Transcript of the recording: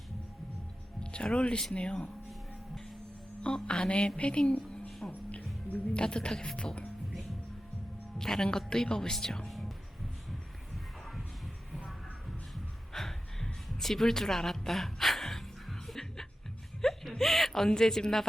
잘 어울리시네요. 안에 패딩 따뜻하겠어. 다른 것도 입어보시죠. 집을 줄 알았다. 언제 집나.